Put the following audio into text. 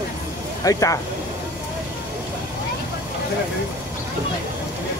Ahí está.